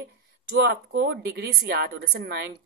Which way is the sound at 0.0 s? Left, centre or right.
Right.